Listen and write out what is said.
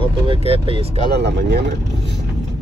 No tuve que pellizcarla en la mañana.